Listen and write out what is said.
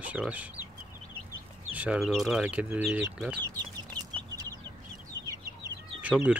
Yavaş yavaş dışarı doğru hareket edecekler. Çok.